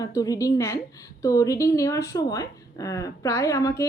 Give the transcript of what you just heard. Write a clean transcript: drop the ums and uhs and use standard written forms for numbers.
তো রিডিং নেন। তো রিডিং নেওয়ার সময় প্রায় আমাকে।